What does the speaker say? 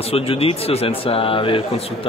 A suo giudizio, senza aver consultato